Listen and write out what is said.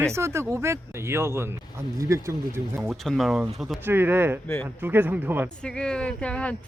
소득 500 2억은 한 200 정도 지금 5천만 원 소득. 일주일에 한 두 개 정도만. 지금 그냥 한.